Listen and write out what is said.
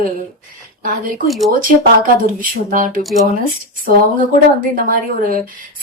நான் அது வரைக்கும் யோசிச்சே பார்க்காத ஒரு விஷயம் தான், to be honest. So அவங்க கூட வந்து இந்த மாதிரி ஒரு